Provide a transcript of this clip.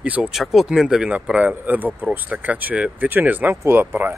И се очаква от мен да ви направя въпрос, така че вече не знам какво да правя.